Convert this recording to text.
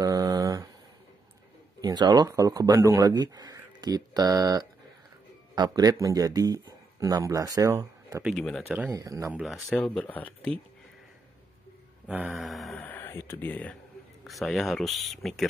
Insya Allah kalau ke Bandung lagi kita upgrade menjadi 16 sel. Tapi gimana caranya ya? 16 sel berarti, nah itu dia ya. Saya harus mikir.